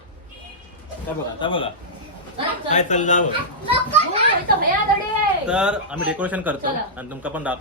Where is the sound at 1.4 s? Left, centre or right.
Centre.